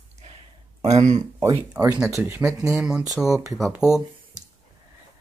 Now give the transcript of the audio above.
Euch natürlich mitnehmen und so, pipapo.